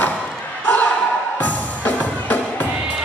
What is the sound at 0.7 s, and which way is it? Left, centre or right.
Ping, left.